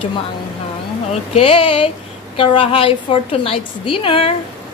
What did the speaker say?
Maanghang. Okay. Karahay for tonight's dinner.